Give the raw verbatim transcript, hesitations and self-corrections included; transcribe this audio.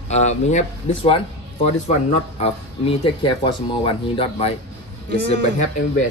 Uh, we have this one. For this one, not uh, me take care for small one. He not bite. Yes, sir, but have everywhere.